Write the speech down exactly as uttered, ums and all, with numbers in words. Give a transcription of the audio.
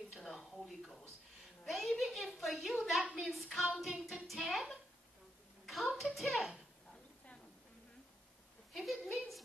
To the Holy Ghost. Baby, if for you that means counting to ten, count to ten. If it means